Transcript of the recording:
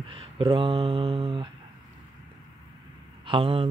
راح.